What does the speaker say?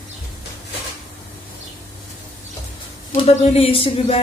Burada böyle yeşil biber.